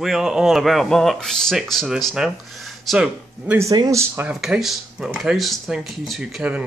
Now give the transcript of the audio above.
We are on about Mark 6 of this now. So, new things. I have a case, little case. Thank you to Kevin.